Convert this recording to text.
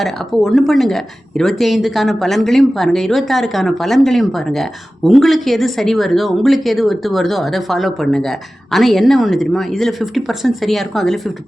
அப்போ ஒன்று பண்ணுங்கள், 25க்கான பலன்களையும் பாருங்கள், 26க்கான பலன்களையும் பாருங்கள். உங்களுக்கு எது சரி வருதோ, உங்களுக்கு எது ஒத்து வருதோ அதை ஃபாலோ பண்ணுங்கள். ஆனால் என்ன ஒன்று தெரியுமா, இதில் 50% சரியாக இருக்கும், அதில் 50.